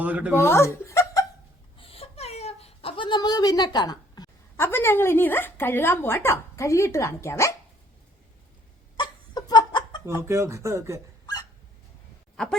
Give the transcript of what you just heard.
അയ്യോ, അപ്പൊ നമുക്ക് പിന്നെ കാണാം. അപ്പൊ ഞങ്ങൾ ഇനി ഇത് കഴുകാൻ പോവാട്ടോ. കഴുകിയിട്ട് കാണിക്കാവേ. Okay okay okay. അപ്പൊ.